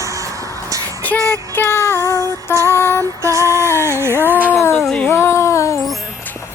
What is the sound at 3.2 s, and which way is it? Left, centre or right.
Music, right.